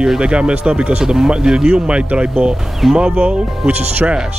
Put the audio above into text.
They got messed up because of the new mic that I bought, Movo, which is trash.